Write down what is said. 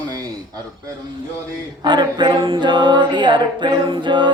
அருட்பெரும் ஜோதி. அருட்பெரும் ஜோதி, அருட்பெரும் ஜோதி.